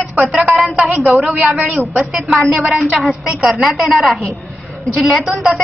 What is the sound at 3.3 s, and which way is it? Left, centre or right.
Speech, right.